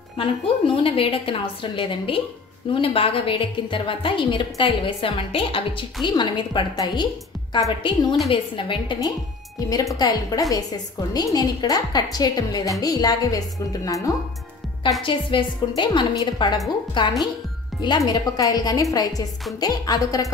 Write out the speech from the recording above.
మనకు నూనె వేడెక్కని అవసరం లేదండి. నూనె బాగా వేడెక్కిన తర్వాత ఈ మిరపకాయలు వేసామంటే అవి చిట్లి మన మీద పడతాయి. కాబట్టి నూనె వేసిన వెంటనే ఈ మిరపకాయలను కూడా వేసేసుకోండి. నేను ఇక్కడ కట్ చేయటం లేదండి, ఇలాగే వేసుకుంటున్నాను. కట్ చేసి వేసుకుంటే మన మీద పడవు, కానీ ఇలా మిరపకాయలుగానే ఫ్రై చేసుకుంటే అదొక రకమైన.